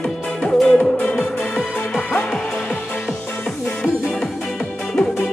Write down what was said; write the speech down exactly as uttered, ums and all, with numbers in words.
아하.